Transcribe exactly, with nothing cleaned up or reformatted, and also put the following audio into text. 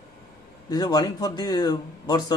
This is a warning for the version.